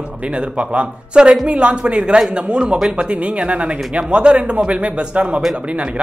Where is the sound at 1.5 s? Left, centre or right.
Right.